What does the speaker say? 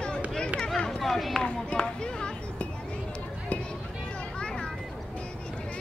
Here's our house. 1-5, come on, 1-5. Two houses together. And then, so our house, there's a